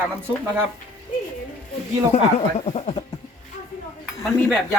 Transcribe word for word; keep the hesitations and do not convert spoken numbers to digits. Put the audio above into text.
น้ำซุปนะครับ เมื่อกี้เราขาดไป มันมีแบบ